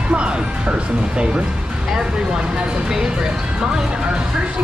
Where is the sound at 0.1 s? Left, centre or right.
Right.